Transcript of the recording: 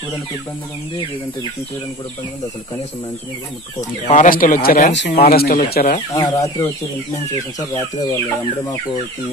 చూడడానికి ఇబ్బందిగా ఉంది, లేదంటే రిటర్న్ చేయడానికి కూడా ఇబ్బందిగా ఉంది. అసలు కనీసం మంచినీళ్ళు కూడా ముట్టుకోవట్లేదు. ఫారెస్ట్ వాళ్ళు వచ్చారా? ఫారెస్ట్ వాళ్ళు వచ్చారా? రాత్రి వచ్చి ఇంటిమేషన్ చేసాం సార్. రాత్రి వాళ్ళు వెంబడే మాకు.